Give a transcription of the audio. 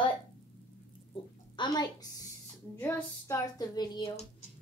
But I might just start the video.